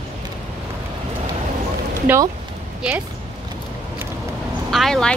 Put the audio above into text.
No? Yes? I like.